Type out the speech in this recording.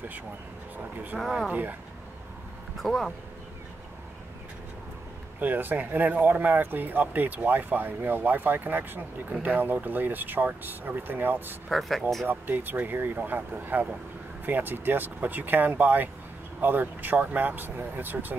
Fish one. So that gives you an idea. Cool. So yeah, this thing, and it automatically updates Wi-Fi. You know, Wi-Fi connection. You can download the latest charts, everything else. Perfect. All the updates right here. You don't have to have a fancy disc, but you can buy other chart maps and it inserts in.